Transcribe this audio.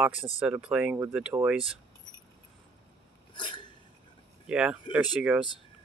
Instead of playing with the toys. Yeah, there she goes.